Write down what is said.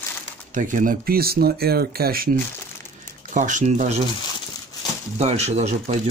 Так и написано Air Cushion. Cushion даже. Дальше даже пойдем.